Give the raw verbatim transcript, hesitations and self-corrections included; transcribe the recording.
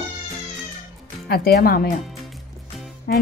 అత్తయ్య, మామయ్య.